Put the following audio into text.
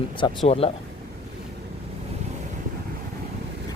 สัดส่วนแล้ว